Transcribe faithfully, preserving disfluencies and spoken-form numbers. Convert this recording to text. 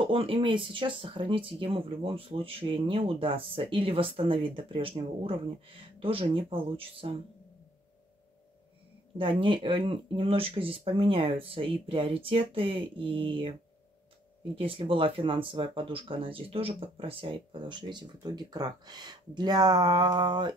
Он имеет сейчас, сохранить ему в любом случае не удастся. Или восстановить до прежнего уровня тоже не получится. Да, не, немножечко здесь поменяются и приоритеты, и если была финансовая подушка, она здесь тоже подпросяет, потому что, видите, в итоге крах. Для